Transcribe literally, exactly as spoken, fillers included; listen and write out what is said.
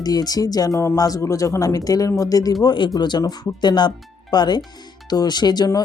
দিয়েছি, যেন মাছগুলো যখন আমি তেলের মধ্যে দিব এগুলো যেন ফুটতে না পারে। তো সেই জন্য।